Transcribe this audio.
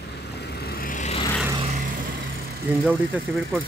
हिंजवडीचं civil court.